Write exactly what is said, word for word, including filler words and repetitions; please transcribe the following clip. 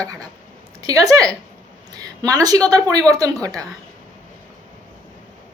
খারাপ, ঠিক আছে? মানসিকতার পরিবর্তন ঘটা।